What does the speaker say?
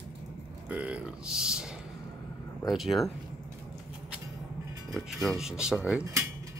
Is right here, which goes inside.